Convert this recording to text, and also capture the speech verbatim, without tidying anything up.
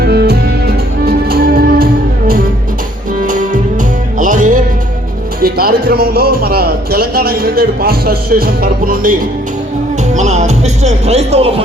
అలాగే ఈ కార్యక్రమంలో మన తెలంగాణ United pastor association తరపు నుండి మన క్రిస్టియన్ క్రైస్తవుల.